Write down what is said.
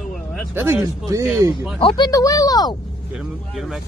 That thing is big. Open the willow. Get him back.